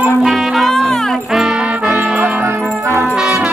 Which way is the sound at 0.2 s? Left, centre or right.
Centre.